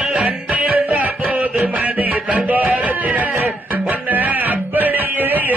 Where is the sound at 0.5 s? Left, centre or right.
Right.